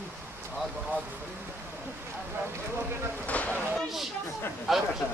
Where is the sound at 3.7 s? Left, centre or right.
Centre.